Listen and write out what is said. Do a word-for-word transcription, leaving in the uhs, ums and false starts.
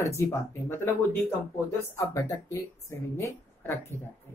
Energy पाते हैं, मतलब वो डिकम्पोजर्स अपघटक के श्रेणी में रखे जाते हैं।